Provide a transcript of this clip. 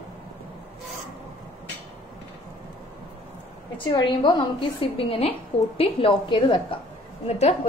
വെച്ച് കഴിയുമ്പോൾ നമുക്ക് ഈ സിബ് ഇങ്ങനെ കൂട്ടി ലോക്ക് ചെയ്ത് വെക്കാം. എന്നിട്ട്